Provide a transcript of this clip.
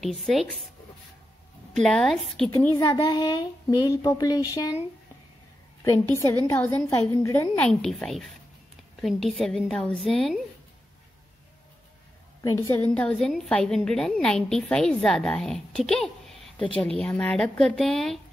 26 plus कितनी ज़्यादा है मेल पॉपुलेशन? 27,595, 27,595 ज़्यादा है, ठीक है। तो चलिए हम एड अप करते हैं।